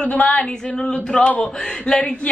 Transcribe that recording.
Domani se non lo trovo la richiamo.